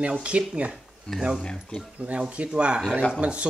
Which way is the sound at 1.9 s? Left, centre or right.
Right.